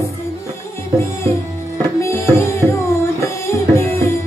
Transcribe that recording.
हंसने पे, मेरे रोने पे।